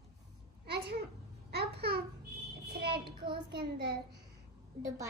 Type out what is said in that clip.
अब हम थ्रेड को उसके अंदर डुबा।